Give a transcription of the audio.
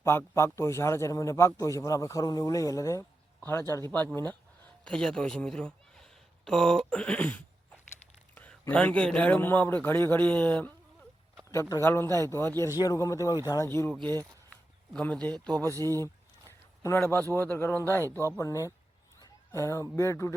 પાક પાકતો હોય છે, 4.5 મહિને પાકતો હોય છે, પણ આપણે ખરું ને એવું લઈએ એટલે તે 4.5થી 5 મહિના થઈ જતો હોય છે મિત્રો. તો કારણ કે ડાળમમાં આપણે ઘડીએ ઘડીએ ટ્રેક્ટર ઘાલવાનું થાય, તો અત્યારે શિયાળું ગમે તે વાવી, ધાણા જીરું કે ગમે તે, તો પછી ઉનાળે પાછું વાવેતર કરવાનું થાય તો આપણને બે તૂટે.